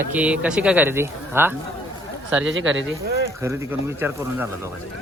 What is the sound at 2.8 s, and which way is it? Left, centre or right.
Speech, right.